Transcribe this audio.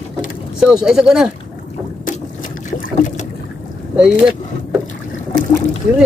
Sauce, ay sa ko na. Ayat. Yuri.